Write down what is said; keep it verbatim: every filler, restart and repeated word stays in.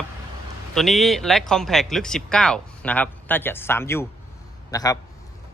ตัวนี้ rack compact ลึก สิบเก้า นะครับ น่าจะ สาม ยู นะครับ